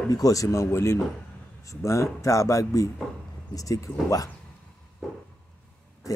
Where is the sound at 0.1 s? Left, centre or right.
Left.